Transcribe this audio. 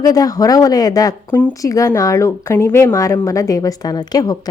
ದುರ್ಗದ ಹೊರವಲಯದ ಕುಂಚಿಗನಾಳು ಕಣಿವೆ ಮಾರಮ್ಮನ ದೇವಸ್ಥಾನಕ್ಕೆ ಹೋಗ್ತಾ.